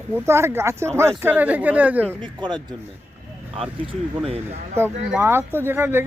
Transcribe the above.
কোথায় গাছের মাঝখানে রেখে দিয়েছো? পিকনিক করার জন্য, আর কিছুই কোনো এ নেই। তা মাছ তো যেখানে রেখে।